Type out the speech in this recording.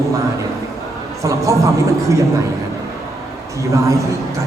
มาเนี่ย สำหรับข้อความนี้มันคือยังไงฮะ ผีร้ายที่กัด